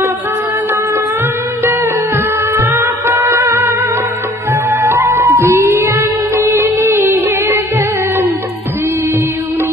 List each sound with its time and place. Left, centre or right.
1.6 s music: right